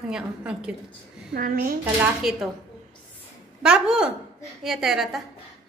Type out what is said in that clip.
Niya, oh, ang cute. Mommy. Lalaki to. Babu! Iya, tera ta.